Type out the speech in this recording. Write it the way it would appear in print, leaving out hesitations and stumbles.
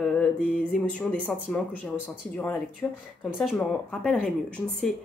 des émotions, des sentiments que j'ai ressentis durant la lecture. Comme ça, je m'en rappellerai mieux. Je ne sais